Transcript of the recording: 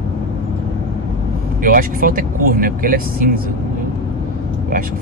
Eu acho que falta é cor, né? Porque ela é cinza. Eu acho que